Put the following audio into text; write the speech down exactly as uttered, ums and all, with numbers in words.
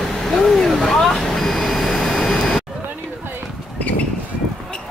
Oh.